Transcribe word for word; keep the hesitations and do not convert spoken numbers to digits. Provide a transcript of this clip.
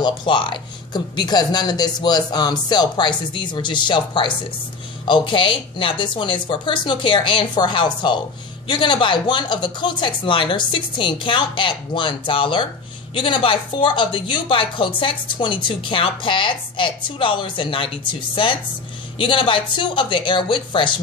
Apply because none of this was um, sale prices. These were just shelf prices. Okay, now this one is for personal care and for household. You're gonna buy one of the Kotex liner, sixteen count at one dollar. You're gonna buy four of the U by Kotex twenty-two count pads at two dollars and ninety-two cents. You're gonna buy two of the Airwick Fresh